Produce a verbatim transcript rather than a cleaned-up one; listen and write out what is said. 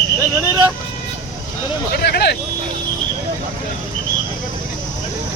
ನಡೀರ.